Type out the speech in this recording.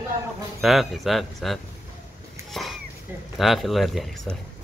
صافي صافي صافي صافي، الله يرضي عليك صافي.